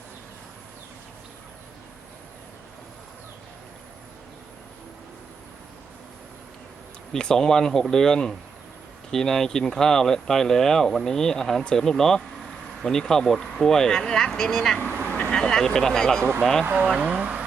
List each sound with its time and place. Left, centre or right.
7.1 s speech: centre
14.8 s vehicle: right
15.3 s speech: centre
16.6 s speech: right
16.9 s speech: right